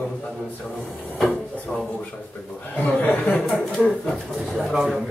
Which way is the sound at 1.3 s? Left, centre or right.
Centre.